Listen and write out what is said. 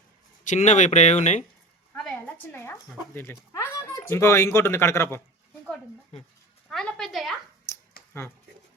చిన్నవి ఇప్పుడు ఏవి ఉన్నాయి? అవే అలా చిన్నయా? దీంట్లో ఇంకోటి ఉంది కడకరపం. ఇంకోటి ఉందా? ఆయన పెద్దయా? ఆ.